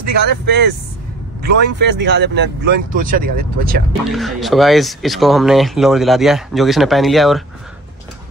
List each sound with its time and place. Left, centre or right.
0.1 s speech: right
4.1 s speech: centre